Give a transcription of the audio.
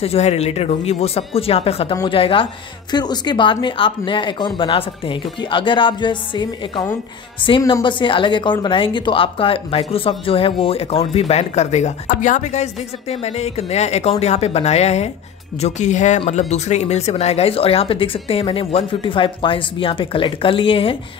से जो है रिलेटेड होंगी, वो सब कुछ यहाँ पे ख़त्म हो जाएगा। फिर उसके बाद में आप नया अकाउंट बना सकते हैं, क्योंकि अगर आप जो है same account same number से अलग अकाउंट बनाएंगे तो आपका माइक्रोसॉफ्ट जो है वो अकाउंट भी बैन कर देगा। अब यहाँ पे गाइस देख सकते हैं मैंने एक नया अकाउंट यहाँ पे बनाया है जो कि है मतलब दूसरे ईमेल से बनाया गाइस। और यहाँ पे देख सकते हैं मैंने 155 कॉइन्स भी यहाँ पे कलेक्ट कर लिए हैं।